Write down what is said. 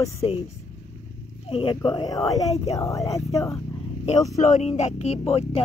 Vocês. Aí agora, olha só, olha só. Eu Florinda aqui botando.